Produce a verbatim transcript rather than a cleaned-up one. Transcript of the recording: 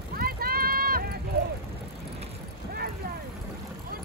Weiter! Sehr gut!